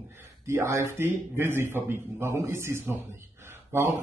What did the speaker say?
Die AfD will sie verbieten. Warum ist sie es noch nicht? Warum